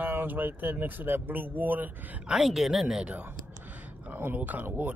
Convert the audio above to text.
Lounge right there next to that blue water. I ain't getting in there though. I don't know what kind of water.